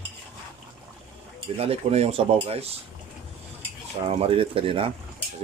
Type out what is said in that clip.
Binalik ko na yung sabaw guys sa marinate kanina. Kasi